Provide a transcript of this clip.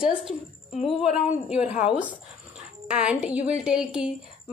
Just move around your house and you will tell ki.